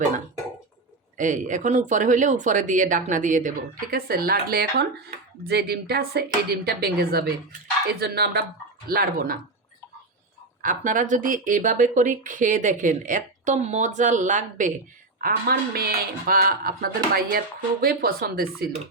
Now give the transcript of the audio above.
না। এই এখন উপরে হইলে উপরে দিয়ে ডাকনা দিয়ে দেব, ঠিক আছে? লাড়লে এখন যে ডিমটা আছে এই ডিমটা ভেঙে যাবে, এই জন্য আমরা লাড়বো না। আপনারা যদি এভাবে করে খেয়ে দেখেন এত মজা লাগবে। আমার মেয়ে বা আপনাদের ভাইয়ার খুবই পছন্দের ছিল।